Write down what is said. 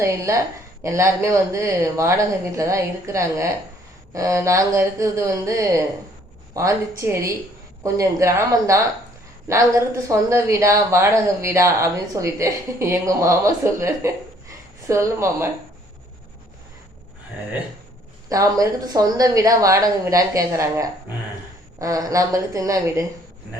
சைடில் எல்லாருமே வந்து வாடகை வீட்டில் தான் இருக்கிறாங்க. நாங்கள் இருக்கிறது வந்து பாண்டிச்சேரி, கொஞ்சம் கிராமந்தான். நாங்கள் இருக்கிறது சொந்த வீடா வாடகை வீடா அப்படின்னு சொல்லிட்டு எங்கள் மாமா சொல்கிறாரு. சொல்லு மாமா. நாம் இருக்கிறது சொந்த வீடா வாடகை வீடான்னு கேட்குறாங்க. நாம் இருக்கிறது என்ன வீடு? என்ன?